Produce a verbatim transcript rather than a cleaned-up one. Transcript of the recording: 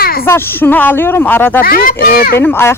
Kızlar, şunu alıyorum arada bir. E, benim ayak.